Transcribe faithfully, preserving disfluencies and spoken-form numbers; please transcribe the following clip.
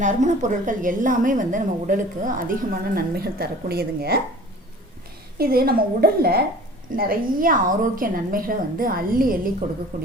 நறுமணப் பொருட்கள் எல்லாமே வந்து நம்ம உடலுக்கு அதிகமான நன்மைகள் தரக்கூடியதுங்க. இது நம்ம உடலில் நிறைய ஆரோக்கிய நன்மைகளை வந்து அள்ளி அள்ளி கொடுக்கக்கூடிய.